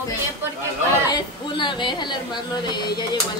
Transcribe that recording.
Porque una vez el hermano de ella llegó a